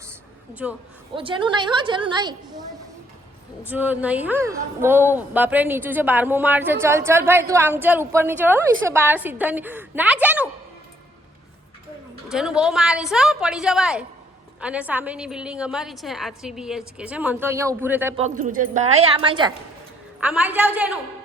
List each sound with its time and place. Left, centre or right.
0.6 s a woman's voice: centre
1.1 s a woman's voice: centre
3.7 s a woman's voice: centre
12.3 s a woman's voice: centre
18.2 s a woman's voice: right; by 21.0 s centre